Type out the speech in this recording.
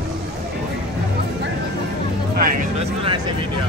Alright, guys, let's go nice video.